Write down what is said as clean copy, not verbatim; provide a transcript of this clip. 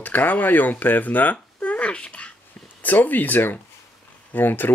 Spotkała ją pewna Maszka. Co widzę?